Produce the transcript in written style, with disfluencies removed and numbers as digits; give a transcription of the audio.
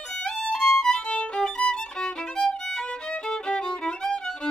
(no speech)